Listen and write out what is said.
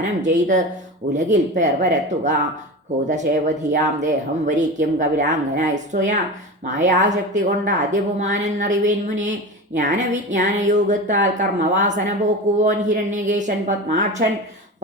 ചെയ്ത് ഉലകിൽ പേർ പരത്തുക. ഭൂതശേവധിയാം ദേഹം വരിക്കും കപിലാംഗനായി സ്വയ മായാശക്തി കൊണ്ട് ആദ്യപുമാനെന്നറിവേൻ മുനെ. ജ്ഞാനവിജ്ഞാനയോഗത്താൽ കർമ്മവാസന പോക്കുവോൻ ഹിരണ്യകേശൻ പത്മാക്ഷൻ.